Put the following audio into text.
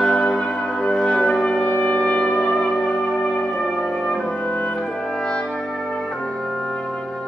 (no speech)